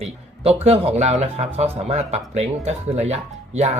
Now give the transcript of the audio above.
ตัวเครื่องของเรานะครับเขาสามารถปรับ range ก็คือระยะยาว